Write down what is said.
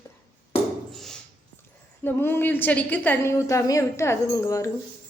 இந்த மூங்கில் செடிக்கு தண்ணி ஊற்றாமையே விட்டு அதுவும் இங்கே வரும்.